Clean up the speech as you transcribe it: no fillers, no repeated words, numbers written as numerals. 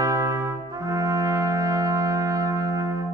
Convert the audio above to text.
(no speech)